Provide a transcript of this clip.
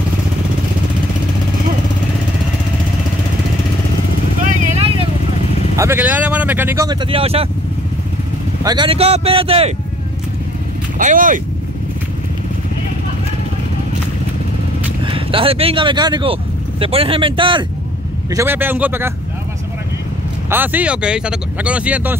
Estoy en el aire, compadre. A ver, que le da la mano al mecanicón que está tirado allá. ¡Mecanicón, espérate! Ahí voy. Estás de pinga, mecánico. Te pones a inventar. Y yo voy a pegar un golpe acá. Ya pasé por aquí. Ah, sí, ok. Ya conocí entonces.